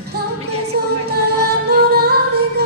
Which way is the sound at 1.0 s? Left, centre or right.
Right.